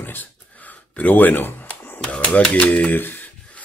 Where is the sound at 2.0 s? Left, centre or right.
Centre.